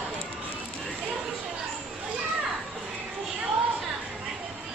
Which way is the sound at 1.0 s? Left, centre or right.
Centre.